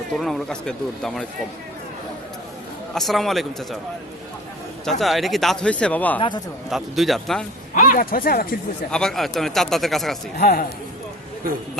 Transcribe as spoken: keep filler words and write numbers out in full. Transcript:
তুলনামূলক আজকে দূর দাম অনেক কম। আসসালামু আলাইকুম চাচা। চাচা, এটা কি দাঁত হয়েছে বাবা? দাঁত হচ্ছে বাবা। দাঁত দুই দাঁত না? দুই দাঁত হয়েছে, আবার খিল পড়ছে। আবার আচ্ছা, মানে চার দাঁতের কাছাকাছি। হ্যাঁ হ্যাঁ।